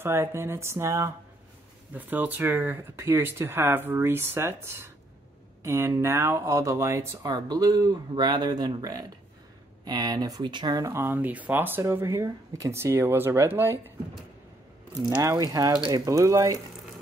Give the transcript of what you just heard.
5 minutes now. The filter appears to have reset, and now all the lights are blue rather than red. And if we turn on the faucet over here, we can see it was a red light. Now we have a blue light.